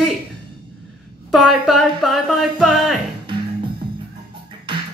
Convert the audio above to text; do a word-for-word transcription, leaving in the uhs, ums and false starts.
Five, five, five, five, five.